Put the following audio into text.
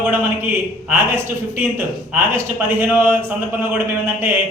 కూడా మనకి August 15, August 15 సందర్భంగా కూడా మేము ఏంటంటే